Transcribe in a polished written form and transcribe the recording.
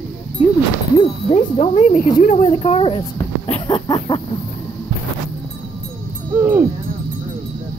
You, Gracie, don't leave me because you know where the car is.